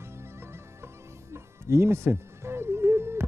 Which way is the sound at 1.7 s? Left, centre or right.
Right.